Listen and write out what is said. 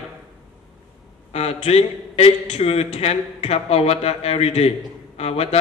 Drink 8 to 10 cup of water every day. Water.